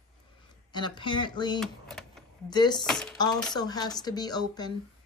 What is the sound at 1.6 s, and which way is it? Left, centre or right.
Speech, centre.